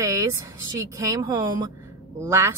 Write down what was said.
Days. She came home last